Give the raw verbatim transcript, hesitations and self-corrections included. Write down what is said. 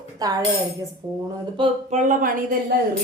താഴെ ആയിരിക്കും സ്പൂണ്. ഇതിപ്പോ ഇപ്പോഴുള്ള പണി ഇതെല്ലാം.